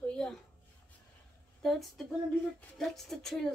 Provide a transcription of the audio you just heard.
So yeah, that's the trailer.